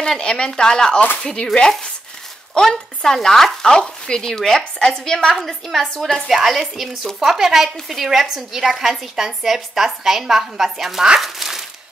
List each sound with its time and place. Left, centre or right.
0.0 s a woman's voice: centre
11.1 s crumpling: centre